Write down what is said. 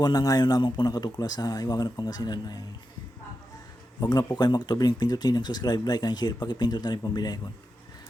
Na ngayon lamang po nakatuklas sa Hiwaga ng Pangasinan ay huwag na po kayo magtubiling pindutin ng subscribe, like and share. Pakipindot na rin po ang bell icon.